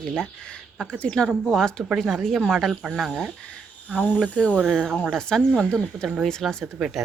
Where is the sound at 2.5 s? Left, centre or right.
Centre.